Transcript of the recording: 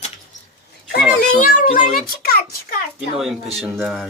Şuna bak, şuna bak. Yine oyun, Yavrularını çıkar çıkar. yine oyun peşinde.